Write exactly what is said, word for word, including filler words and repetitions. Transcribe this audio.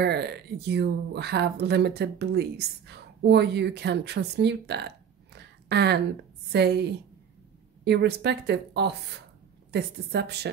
You have limited beliefs, or you can transmute that and say, irrespective of this deception.